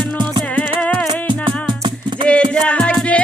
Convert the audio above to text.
দেয় না? যে যাহাকে।